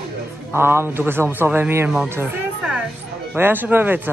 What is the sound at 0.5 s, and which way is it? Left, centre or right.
A man's voice, centre.